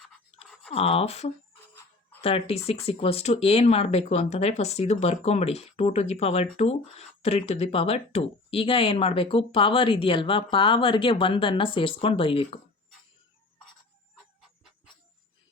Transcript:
of 36 equals to ಏನು ಮಾಡಬೇಕು ಅಂತಂದರೆ, ಫಸ್ಟ್ ಇದು ಬರ್ಕೊಂಬಿಡಿ, 2 to the power 2, 3 to the power 2. ಈಗ ಏನು ಮಾಡಬೇಕು? ಪವರ್ ಇದೆಯಲ್ವಾ, ಪವರ್ಗೆ ಒಂದನ್ನು ಸೇರಿಸ್ಕೊಂಡು ಬರೀಬೇಕು.